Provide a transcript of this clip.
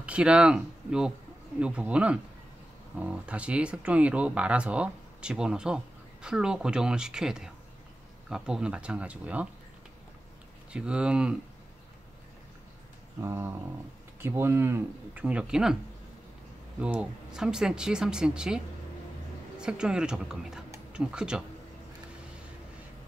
바퀴랑 요 부분은 다시 색종이로 말아서 집어넣어서 풀로 고정을 시켜야 돼요. 앞부분은 마찬가지고요. 지금 기본 종이접기는 요 30cm, 30cm 색종이로 접을 겁니다. 좀 크죠?